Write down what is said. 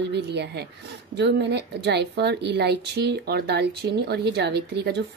भी लिया है। जो मैंने जायफल, इलायची और दालचीनी और ये जावित्री का जो